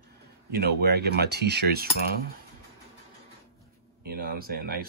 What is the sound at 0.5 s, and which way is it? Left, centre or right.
Speech, right.